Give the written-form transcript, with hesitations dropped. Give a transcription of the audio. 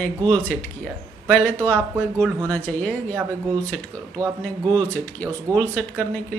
एक goal set किया। पहले तो आपको एक गोल होना चाहिए कि आप एक गोल सेट करो, तो आपने गोल सेट किया। उस गोल सेट करने के